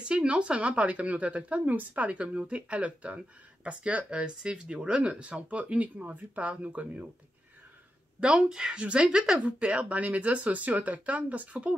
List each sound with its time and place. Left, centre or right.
0.0 s a woman's voice: right
8.2 s a woman's voice: centre